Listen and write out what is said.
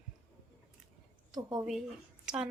તો હવે ચા.